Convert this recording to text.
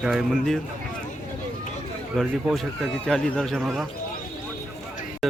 हे आहे मंदिर. गर्दी पाहू शकता किती आली दर्शनाला.